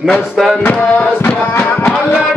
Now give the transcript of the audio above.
نستا نستا.